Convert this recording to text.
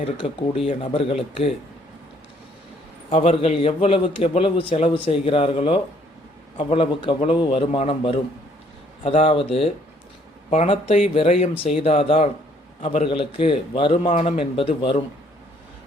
இருக்கக்கூடிய நபர்களுக்கு அவர்கள் எவ்வளவுக்கு எவ்வளவு செலவு செய்கிறார்களோ அவ்வளவுக்கு அவ்வளவு வருமானம் வரும். அதாவது பணத்தை விரயம் செய்தால்தான் அவர்களுக்கு வருமானம் என்பது வரும்.